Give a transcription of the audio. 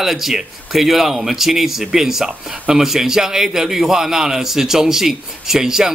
的碱可以就让我们氢离子变少。那么选项 A 的氯化钠呢是中性，选项。